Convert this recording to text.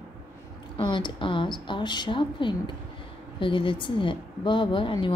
and Aunt are shopping. فقالت لها بابا يعني.